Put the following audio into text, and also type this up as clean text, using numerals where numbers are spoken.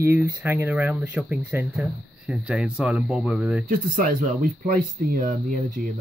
Youths hanging around the shopping centre. Yeah, Jay and Silent Bob over there. Just to say as well, we've placed the energy in the